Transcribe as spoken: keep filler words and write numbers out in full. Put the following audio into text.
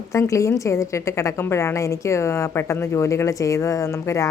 മൊത്തം ക്ലീൻ ചെയ്തിട്ടിട്ട് കിടക്കുമ്പോഴാണ് എനിക്ക് പെട്ടെന്ന് ജോലികൾ ചെയ്ത് നമുക്ക്.